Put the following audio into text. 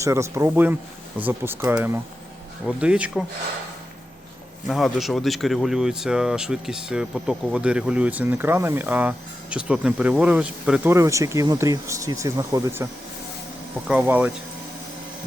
Ще раз пробуємо, запускаємо водичку. Нагадую, що водичка регулюється, швидкість потоку води регулюється не кранами, а частотним перетворювачем, який внутрі в стійці знаходиться, поки валить.